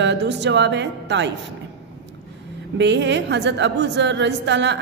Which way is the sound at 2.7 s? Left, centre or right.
Right.